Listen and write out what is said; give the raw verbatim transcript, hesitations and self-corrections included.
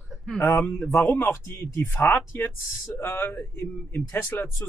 Hm. Ähm, warum auch die, die Fahrt jetzt äh, im, im Tesla zu